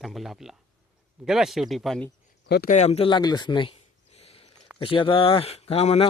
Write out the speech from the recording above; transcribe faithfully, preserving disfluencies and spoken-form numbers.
थांबला आपला, गेला शेवटी पाणी. खत काही आमचं लागलंच नाही. अशी आता का म्हणा.